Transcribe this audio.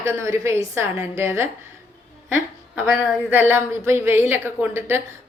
ഒരു ഫേസാണ് എന്റേത്. അപ്പം ഇതെല്ലാം ഇപ്പോൾ ഈ വെയിലൊക്കെ കൊണ്ടിട്ട്.